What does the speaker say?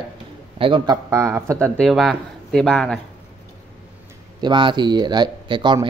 Đấy, còn cặp phân tần T3 này, T3 thì đấy, cái con mà.